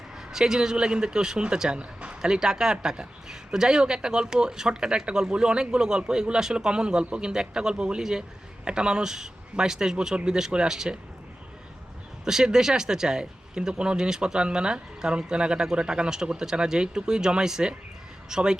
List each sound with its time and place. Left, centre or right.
0.2 s speech: centre
12.2 s speech: centre